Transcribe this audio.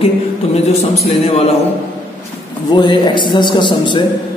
तो मैं जो सम्स लेने वाला हूँ वो है एक्सरसाइज का सम्स है।